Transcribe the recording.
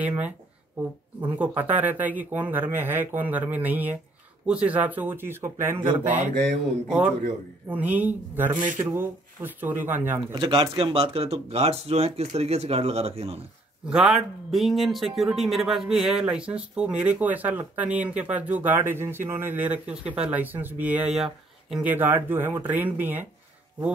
है, वो उनको पता रहता है कि कौन घर में है कौन घर में नहीं है, उस हिसाब से वो चीज़ को प्लान करते हैं गए वो उनकी और चोरी हो गई। उन्हीं घर में फिर वो उस चोरी को अंजाम देते हैं। अच्छा, गार्ड्स की हम बात करें तो गार्ड्स जो हैं किस तरीके से गार्ड लगा रखे हैं इन्होंने? Guard being in security मेरे पास भी है लाइसेंस, तो मेरे को ऐसा लगता नहीं है इनके पास जो गार्ड एजेंसी इन्होंने ले रखी है उसके पास लाइसेंस भी है या इनके गार्ड जो है वो ट्रेन भी हैं। वो।